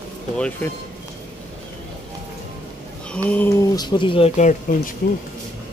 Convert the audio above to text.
پوه شوې؟ اوس په دې ځای کارټ پنچ کړو.